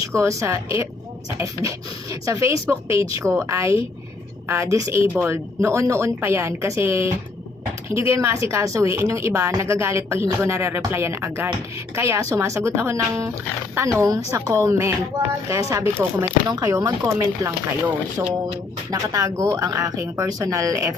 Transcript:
Ko sa FB, sa Facebook page ko ay disabled. Noon-noon pa yan kasi hindi ko yan maasikaso eh. And yung iba, nagagalit pag hindi ko nare-replyan agad. Kaya sumasagot ako ng tanong sa comment. Kaya sabi ko, kung may tanong kayo, mag-comment lang kayo. So, nakatago ang aking personal.